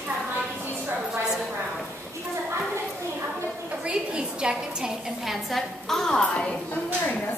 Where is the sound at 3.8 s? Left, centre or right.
Centre.